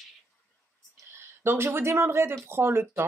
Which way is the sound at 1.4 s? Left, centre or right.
Right.